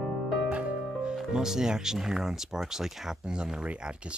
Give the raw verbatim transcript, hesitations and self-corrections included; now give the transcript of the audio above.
Most of the action here on Sparks Lake happens on the Ray Atkiss.